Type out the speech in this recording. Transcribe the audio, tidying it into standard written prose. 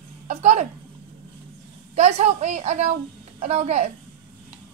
I've got him. Guys, help me and I'll get him.